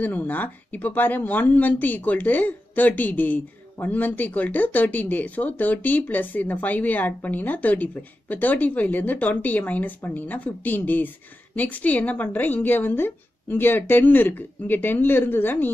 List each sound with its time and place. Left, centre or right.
0.0 s speech: left